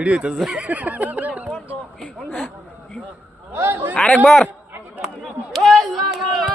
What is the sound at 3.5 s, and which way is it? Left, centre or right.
Speech, right.